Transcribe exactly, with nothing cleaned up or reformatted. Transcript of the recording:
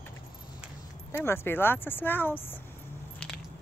There must be lots of smells.